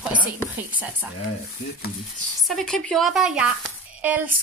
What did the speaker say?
Prøv at se en pris, altså. Ja, ja, det er billigt. Så vi købt jordbær. Jeg elsker.